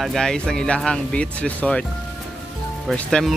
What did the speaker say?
Guys, ang ilahang beach resort. First time.